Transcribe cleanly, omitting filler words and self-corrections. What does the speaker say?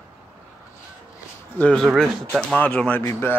There's a risk that that module might be bad.